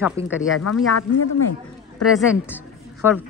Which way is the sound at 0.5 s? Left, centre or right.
Left.